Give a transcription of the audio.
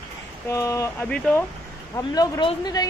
तो अभी तो हम लोग रोज़ नहीं जाएंगे।